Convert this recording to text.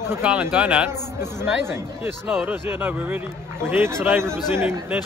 Cook Island Donuts, this is amazing. Yes, no, it is. Yeah, no, we're ready. We're here today representing National.